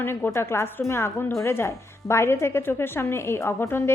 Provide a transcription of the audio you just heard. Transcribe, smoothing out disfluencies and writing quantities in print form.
গোটা ক্লাসরুমে আগুন ধরে যায়। বাইরে থেকে চোখের সামনে এই অঘটন।